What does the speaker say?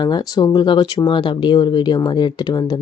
So உங்களுக்காக சும்மா அதை அப்படியே ஒரு வீடியோ மாதிரி எடுத்துகிட்டு வந்திருந்தோம்.